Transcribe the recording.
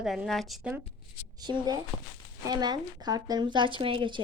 Kadarını açtım. Şimdi hemen kartlarımızı açmaya geçelim.